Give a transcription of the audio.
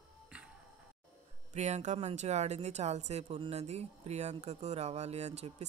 ప్రియాంక మంచిగా ఆడింది, చాలాసేపు ఉన్నది. ప్రియాంకకు రావాలి అని చెప్పి.